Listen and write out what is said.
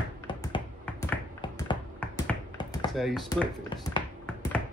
That's how you split fist.